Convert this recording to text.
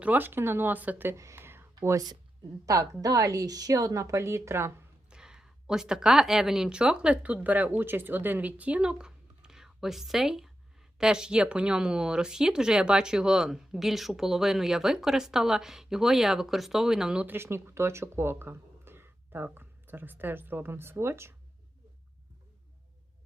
Трошки наносити. Ось. Так, далі ще одна палітра. Ось така Eveline Chocolate. Тут бере участь один відтінок. Ось цей. Теж є по ньому розхід. Вже я бачу, його більшу половину я використала. Його я використовую на внутрішній куточок ока. Так, зараз теж зробимо сводч.